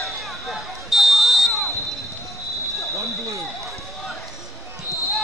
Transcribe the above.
One blue.